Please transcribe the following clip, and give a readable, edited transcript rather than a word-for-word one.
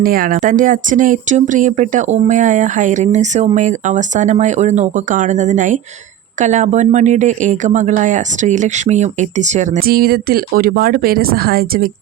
തന്നെയാണ്. തന്റെ അച്ഛന് ഏറ്റവും പ്രിയപ്പെട്ട ഉമ്മയായ ഹൈറുന്നിസ ഉമ്മയെ അവസാനമായി ഒരു നോക്ക് കാണുന്നതിനായി കലാഭവൻ മണിയുടെ ഏക മകളായ ശ്രീലക്ഷ്മിയും എത്തിച്ചേർന്നു. ജീവിതത്തിൽ ഒരുപാട് പേരെ സഹായിച്ച വ്യക്തി.